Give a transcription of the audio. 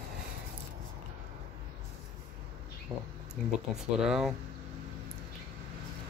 Ó, um botão floral.